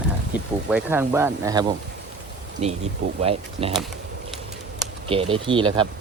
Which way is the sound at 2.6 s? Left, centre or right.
Right.